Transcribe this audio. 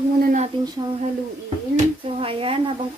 Muna natin siyang haluin. So, ayan, habang